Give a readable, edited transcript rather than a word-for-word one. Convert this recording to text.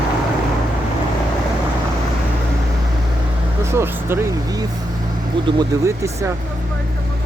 Ну що ж, старий Львів, будемо дивитися.